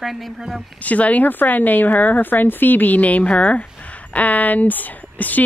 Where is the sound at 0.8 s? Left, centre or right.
Left.